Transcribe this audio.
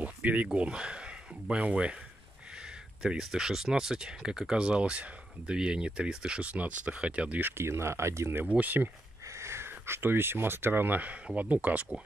Перегон BMW 316, как оказалось. Две они 316, хотя движки на 1.8, что весьма странно, в одну каску.